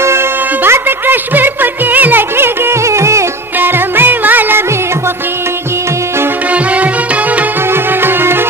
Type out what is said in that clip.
باد کشمیر پکې لګېږي، یاره مې والا مې خوښېږي.